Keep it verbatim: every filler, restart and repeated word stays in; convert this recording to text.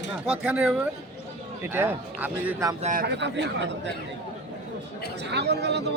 কতখানি হবে? এটা আপনি যদি দাম চান। ছাগল গেল।